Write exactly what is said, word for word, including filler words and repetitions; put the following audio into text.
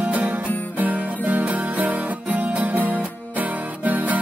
(no speech)